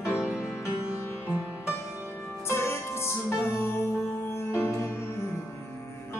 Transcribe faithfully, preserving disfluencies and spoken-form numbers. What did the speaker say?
Take it slow.